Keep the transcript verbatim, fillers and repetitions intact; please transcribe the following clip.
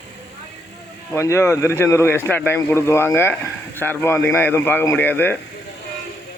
கொஞ்சம் திருச்செந்தூருக்கு extra time கொடுத்து வாங்க. ஷார்ப்பாக வந்தீங்கன்னா எதுவும் பார்க்க முடியாது.